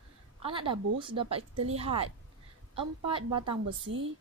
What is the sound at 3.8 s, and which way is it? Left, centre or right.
Speech, right.